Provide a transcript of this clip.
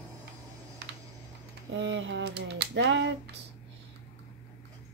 I have that.